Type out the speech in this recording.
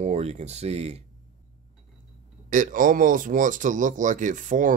More, you can see it almost wants to look like it formed.